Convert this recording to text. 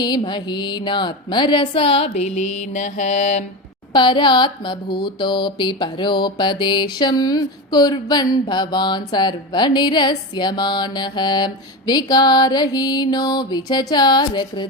महीनात्मरसाविलीनः। परात्मभूतोऽपि परोपदेशं कुर्वन् भवान् सर्वनिरस्यमानः। विकारहीनो विचचार।